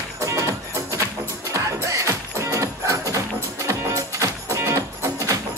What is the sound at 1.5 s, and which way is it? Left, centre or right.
Music, right.